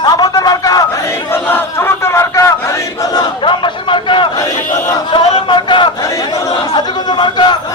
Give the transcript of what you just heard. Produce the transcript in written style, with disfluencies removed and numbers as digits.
মাহমুদের মার্কা, যুবকদের মার্কা, গ্রামবাসীর মার্কা, শহরের মার্কা, হাজীগঞ্জের মার্কা।